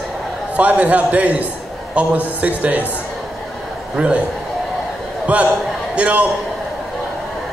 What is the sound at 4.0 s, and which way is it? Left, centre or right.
Speech, right.